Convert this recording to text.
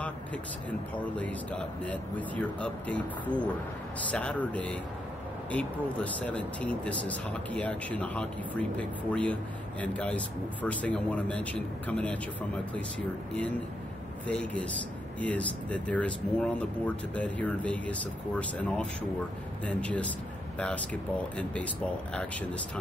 StockPicksandParlays.net with your update for Saturday, April the 17th. This is hockey action, a hockey free pick for you. And guys, first thing I want to mention coming at you from my place here in Vegas is that there is more on the board to bet here in Vegas, of course, and offshore than just basketball and baseball action this time.